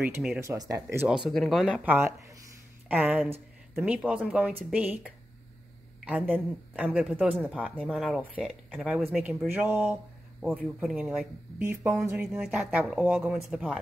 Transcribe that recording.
Tomato sauce that is also going to go in that pot. And the meatballs I'm going to bake, and then I'm going to put those in the pot. They might not all fit. And if I was making braciole, or if you were putting any like beef bones or anything like that, that would all go into the pot.